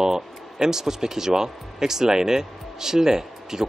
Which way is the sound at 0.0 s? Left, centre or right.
Right.